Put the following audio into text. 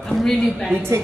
I'm really bad. We take.